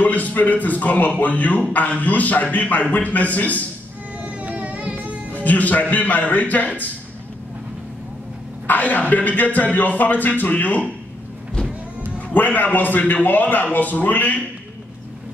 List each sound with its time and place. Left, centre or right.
0.0 s speech: left
4.2 s vehicle: right
5.3 s speech: left
8.6 s speech: left
12.3 s speech: left